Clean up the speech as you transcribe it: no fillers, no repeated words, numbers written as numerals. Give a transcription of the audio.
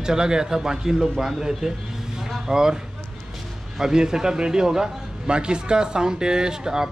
चला गया था, बाकी इन लोग बांध रहे थे और अभी ये सेटअप रेडी होगा। बाकी इसका साउंड टेस्ट आप।